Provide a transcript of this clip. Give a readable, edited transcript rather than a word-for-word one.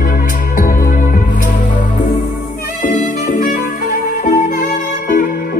(no speech)